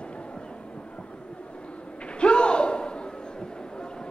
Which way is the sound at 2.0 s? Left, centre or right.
Left.